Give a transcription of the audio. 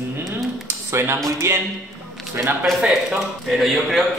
Suena muy bien, suena perfecto, pero yo creo